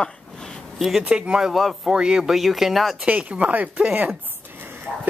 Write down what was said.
You can take my love for you, but you cannot take my pants.